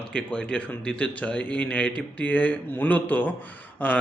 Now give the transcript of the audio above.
কয়টি আসন দিতে চায়, এই ন্যারেটিভ দিয়ে মূলত।